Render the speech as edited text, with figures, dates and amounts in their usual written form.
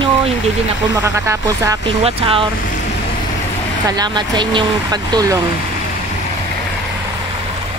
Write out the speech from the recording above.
Hindi din ako makakatapos sa aking watch hour. Salamat sa inyong pagtulong.